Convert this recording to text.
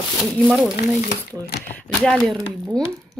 И мороженое есть тоже. Взяли рыбу.